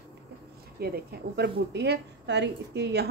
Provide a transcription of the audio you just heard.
ये देखें ऊपर बूटी है सारी इसके। यहाँ।